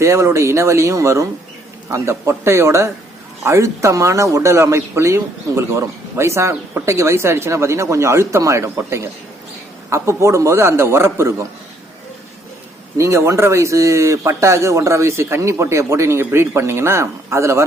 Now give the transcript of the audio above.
சேவலோட இனவலியும் வரும், அந்த பொட்டையோட அழுத்தமான உடல் அமைப்புலையும் உங்களுக்கு வரும். பொட்டைக்கு வயசாயிடுச்சுன்னா பார்த்தீங்கன்னா கொஞ்சம் அழுத்தமாயிடும் பொட்டைங்க. அப்போ போடும்போது அந்த உரப்பு இருக்கும். நீங்கள் 1.5 வயசு பட்டாகு 1.5 வயசு கன்னி பொட்டையை போட்டு நீங்கள் ப்ரீட் பண்ணீங்கன்னா அதில் வர